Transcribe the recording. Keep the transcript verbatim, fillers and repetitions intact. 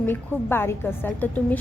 तुम्ही खूप बारीक असाल तर तुम्ही.